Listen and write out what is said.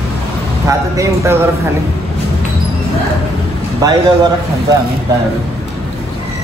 थाहा छ, त्यहीँ उता गएर खाने, बाहिर गएर खान्छ हामी दाइहरू।